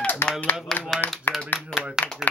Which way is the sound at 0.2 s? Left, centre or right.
Left.